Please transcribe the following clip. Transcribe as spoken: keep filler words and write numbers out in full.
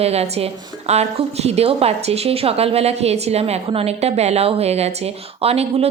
হয়ে গেছে আর খুব খিদেও পাচ্ছে। সেই সকালবেলা খেয়েছিলাম, এখন অনেকটা বেলাও হয়ে গেছে। অনেকগুলো।